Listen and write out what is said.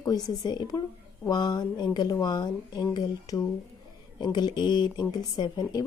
কৈছে যে এইবোৰ 1, angle 1, angle 2, angle 8, angle 7 এইবোৰ।